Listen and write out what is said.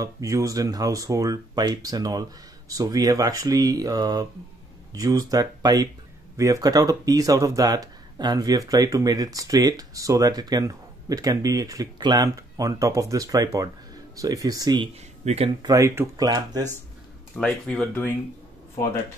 used in household pipes and all. So we have actually used that pipe. We have cut out a piece out of that and we have tried to make it straight so that it can be actually clamped on top of this tripod. So if you see, we can try to clamp this like we were doing for that.